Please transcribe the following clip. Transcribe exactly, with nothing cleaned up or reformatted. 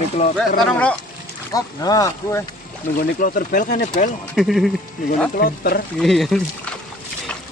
Kloter. Tanam lo. Kop. Nah, gue nunggu kloter bel kan ya bel. Nunggu kloter. Iya.